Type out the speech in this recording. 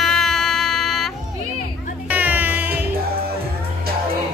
Hi!